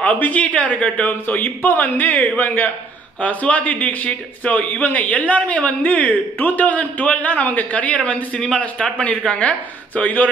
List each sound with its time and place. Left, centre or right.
0.0 s a man's voice: left
1.2 s a man's voice: left